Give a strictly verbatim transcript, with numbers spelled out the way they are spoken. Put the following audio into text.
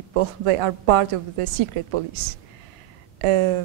They are part of the secret police. Uh,